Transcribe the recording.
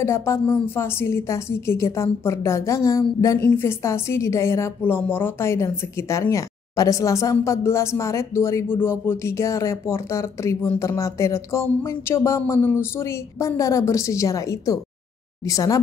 Dapat memfasilitasi kegiatan perdagangan dan investasi di daerah Pulau Morotai dan sekitarnya. Pada Selasa 14 Maret 2023, reporter TribunTernate.com mencoba menelusuri bandara bersejarah itu. Di sana.